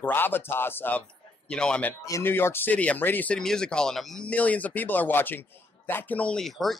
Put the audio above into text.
Gravitas of, you know, I'm in New York City, I'm Radio City Music Hall, and millions of people are watching. That can only hurt.